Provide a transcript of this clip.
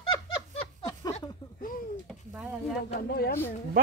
Vaya, ya.